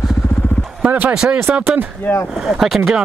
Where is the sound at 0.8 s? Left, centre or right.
Right.